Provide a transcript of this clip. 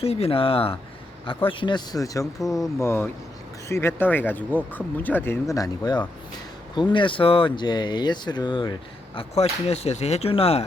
수입이나 아쿠아슈네스 정품 뭐 수입했다고 해가지고 큰 문제가 되는 건 아니고요. 국내에서 이제 AS를 아쿠아슈네스에서 해주나.